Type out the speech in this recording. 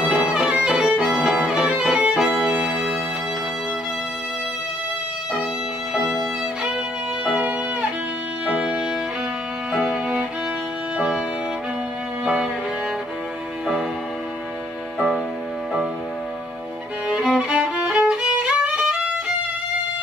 (no speech)